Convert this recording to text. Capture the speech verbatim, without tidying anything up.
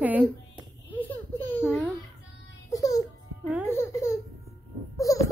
Okay. Huh? Huh?